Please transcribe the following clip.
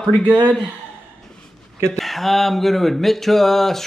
Pretty good. I'm going to admit to a